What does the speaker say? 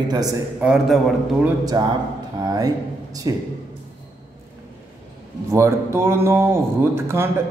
થશે? અર્ધવર્તુળ ચાપ થાય છે. વર્તુળનો વૃત્તખંડ.